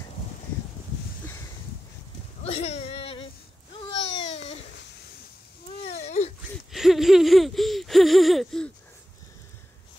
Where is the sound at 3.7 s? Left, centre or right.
Left.